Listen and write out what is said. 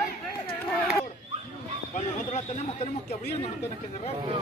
Cuando nosotros la tenemos, tenemos que abrirnos, no tenemos que cerrar.